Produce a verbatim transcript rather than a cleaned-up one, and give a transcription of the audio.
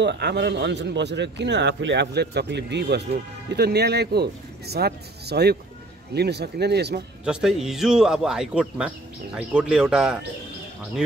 आमरण अनसन बसेर किन आफूले आफूलाई तकलिफ दिइबस्नु? यो त न्यायालयको साथ सहयोग लिन सकिँदैन यसमा। जस्तै हिजो अब हाइकोर्टमा हाइकोर्टले एउटा।